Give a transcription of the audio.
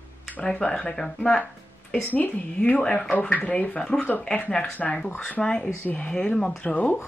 Ruikt wel echt lekker. Maar is niet heel erg overdreven. Proeft ook echt nergens naar. Volgens mij is die helemaal droog.